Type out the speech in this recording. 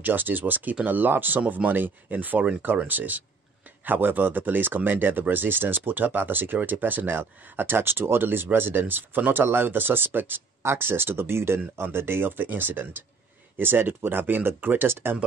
Justice was keeping a large sum of money in foreign currencies. However, the police commended the resistance put up by the security personnel attached to Odili's residence for not allowing the suspects access to the building on the day of the incident. He said it would have been the greatest embarrassment.